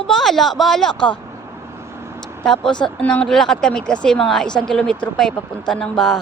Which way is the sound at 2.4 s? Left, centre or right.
Centre.